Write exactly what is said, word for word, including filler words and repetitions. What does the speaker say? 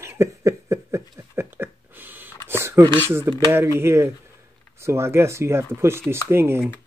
So this is the battery here. So I guess you have to push this thing in.